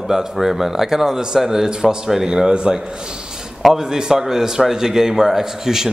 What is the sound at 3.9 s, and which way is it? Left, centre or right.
A man's voice, centre.